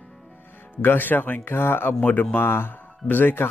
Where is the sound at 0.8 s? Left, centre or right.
Left.